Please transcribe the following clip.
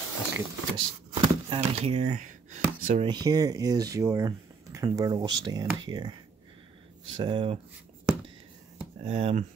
Let's get this out of here. So right here is your convertible stand here. So